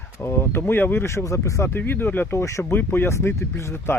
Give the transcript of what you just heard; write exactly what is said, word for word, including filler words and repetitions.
О, тому я вирішив записати відео для того, щоб пояснити більш детально.